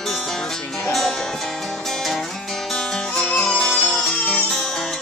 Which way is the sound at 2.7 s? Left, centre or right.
Centre.